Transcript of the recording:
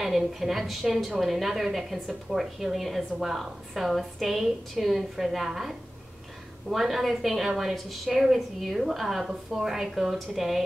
And in connection to one another that can support healing as well. So stay tuned for that. One other thing I wanted to share with you before I go today.